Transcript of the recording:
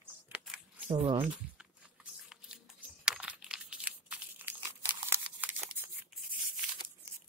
Hold on.